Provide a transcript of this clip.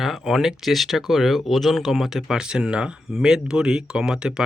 অনেক চেষ্টা করে ওজন কমাতে পারছেন না, মেদভুঁড়ি কমাতে।